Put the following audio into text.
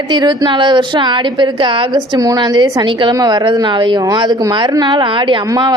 2024 வருஷம் ஆடிப்பெருக்கு ஆகஸ்ட் 3ஆம் தேதி சனிக்கிழமை வர்றதுனாலையும் அதுக்கு மறுநாள் ஆடி அமாவாசை.